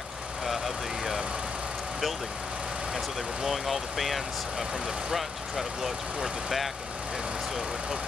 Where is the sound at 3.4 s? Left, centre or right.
Centre.